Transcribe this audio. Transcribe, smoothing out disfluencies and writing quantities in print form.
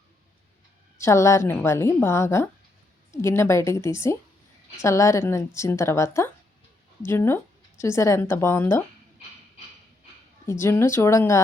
చల్లారనివ్వాలి బాగా. గిన్నె బయటికి తీసి చల్లారనిచ్చిన తర్వాత జున్ను చూసారా ఎంత బాగుందో. ఈ జున్ను చూడంగా.